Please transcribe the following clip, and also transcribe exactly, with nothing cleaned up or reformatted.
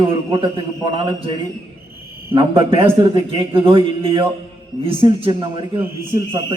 ஒரு கூட்டத்துக்கு போனாலும் சரி, நம்ம பேசுறது கேட்குதோ இல்லையோ, விசில் சின்னம் வரைக்கும் விசில் சத்தம்.